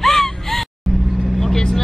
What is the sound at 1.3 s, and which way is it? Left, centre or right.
Vehicle, centre.